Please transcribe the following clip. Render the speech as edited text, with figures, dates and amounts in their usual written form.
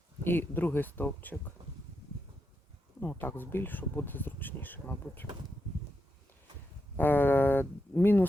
І другий стовпчик. Ну, так, збільшу, буде зручніше, мабуть. Мінус.